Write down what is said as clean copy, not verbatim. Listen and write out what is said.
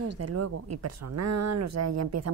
Desde luego, y personal, o sea, ya empieza.